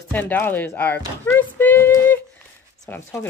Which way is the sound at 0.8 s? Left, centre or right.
Left.